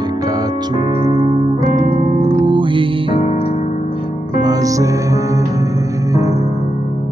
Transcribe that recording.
Reka tuguhimbaze.